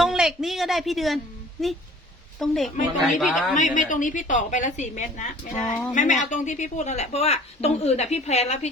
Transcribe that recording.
ตรงเหล็กนี่ก็ได้พี่เดือน นี่ ตรงเหล็ก ไม่ตรงนี้พี่ไม่ตรงนี้พี่ต่อไปแล้ว4 เมตรนะไม่ได้ อ๋อ ไม่เอาตรงที่พี่พูดนั่นแหละเพราะว่าตรงอื่นอ่ะพี่ plan แล้วพี่